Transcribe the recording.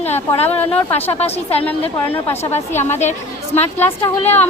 পড়ানোর পাশাপাশি, স্যার ম্যামদের পড়ানোর পাশাপাশি আমাদের স্মার্ট ক্লাসটা হলেও।